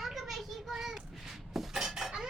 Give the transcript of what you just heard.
আমাকে বেশি করে।